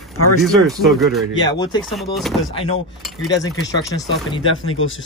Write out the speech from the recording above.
Power These are so good right here. Yeah, we'll take some of those because I know your dad's in construction and stuff, and he definitely goes through.